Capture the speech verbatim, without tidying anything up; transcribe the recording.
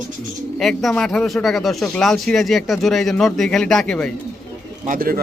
একদম আঠারোশো টাকা দর্শক, লাল সিরাজি একটা জোড়া। এই যে নর দিয়ে খালি ডাকে ভাই। মাদিরে।